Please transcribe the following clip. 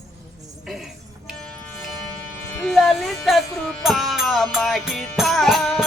లలిత కృపా మహితా.